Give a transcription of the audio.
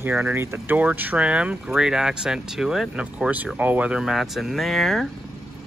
Here underneath the door trim, great accent to it. And of course your all-weather mats in there.